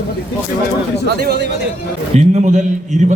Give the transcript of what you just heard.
ഇന്ന് മുതൽ.